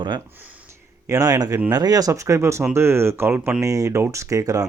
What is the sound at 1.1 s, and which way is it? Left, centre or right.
Speech, right.